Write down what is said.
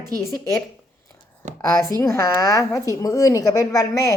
ที่ 11 สิงหา วันที่มื้ออื่นนี่ก็เป็นวันแม่